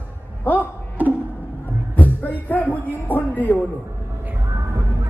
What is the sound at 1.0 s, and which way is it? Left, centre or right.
Music, right.